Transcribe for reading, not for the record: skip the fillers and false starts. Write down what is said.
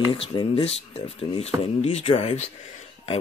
Explaining this, after me explaining these drives, I